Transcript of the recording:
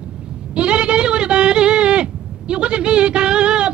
I ga ri geri wuri bane, i xusi fi ka